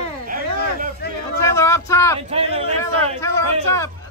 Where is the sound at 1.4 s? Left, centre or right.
Centre.